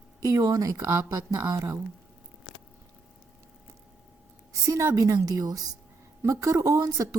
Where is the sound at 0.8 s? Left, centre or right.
Right.